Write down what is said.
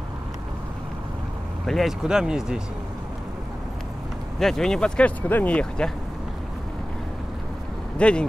Блять, куда мне здесь? Дядь, вы не подскажете, куда мне ехать, а? Дяденька.